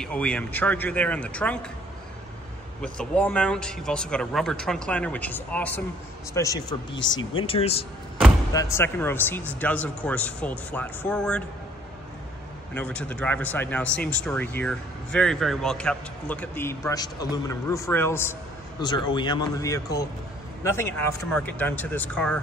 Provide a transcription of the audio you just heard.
OEM charger there in the trunk with the wall mount. You've also got a rubber trunk liner, which is awesome, especially for BC winters. That second row of seats does, of course, fold flat forward. And over to the driver's side now, same story here. Very, very well kept. Look at the brushed aluminum roof rails. Those are OEM on the vehicle. Nothing aftermarket done to this car.